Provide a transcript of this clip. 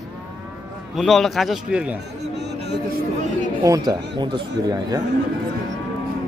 Bundan oldin qancha sut bergan? 10 ta, 10 ta sut bergan ekan.